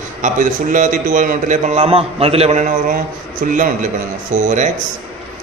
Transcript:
அப்போ இது ஃபுல்லாக டூவால் மல்டிப்ளை பண்ணலாமா? மல்டிப்ளை பண்ண என்ன வரும்? ஃபுல்லாக மல்டிப்ளை பண்ணுங்கள். 4x.